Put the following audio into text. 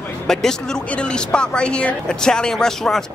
But this little Italy spot right here, Italian restaurants.